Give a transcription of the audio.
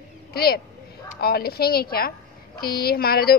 Clear. और लिखेंगे क्या कि हमारा जो